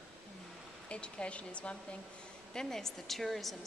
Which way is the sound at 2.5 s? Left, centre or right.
Centre.